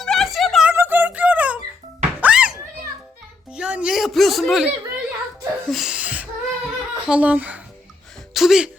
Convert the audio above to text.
Her şeye bağırma, korkuyorum. Ay! Ya niye yapıyorsun böyle? Böyle yaptım. Allah'ım. Tubi.